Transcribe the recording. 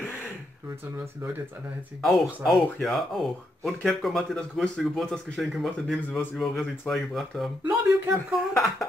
Du willst doch nur, dass die Leute jetzt alle herzlichen Auch, ja, auch. Und Capcom hat dir das größte Geburtstagsgeschenk gemacht, indem sie was über Resi 2 gebracht haben. Love you, Capcom!